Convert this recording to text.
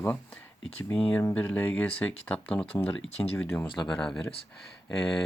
Merhaba. 2021 LGS kitap tanıtımları ikinci videomuzla beraberiz.